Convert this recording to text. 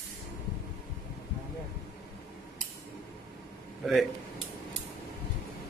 Đây.